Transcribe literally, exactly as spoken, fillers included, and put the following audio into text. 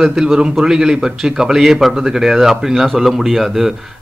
வரும் புரளிகளை பற்றி கவலையே படுறது கிடையாது அப்படின்லாம் சொல்ல முடியாது.